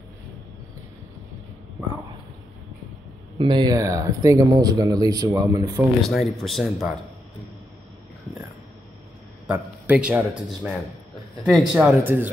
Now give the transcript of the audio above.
Wow. Yeah, I think I'm also gonna leave soon. Well, my phone is 90%, but yeah. But big shout out to this man. Big shout out to this.